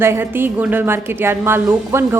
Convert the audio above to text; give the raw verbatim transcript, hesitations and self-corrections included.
હતી. ગોંડલ માર્કેટ યાર્ડમાં લોકવન.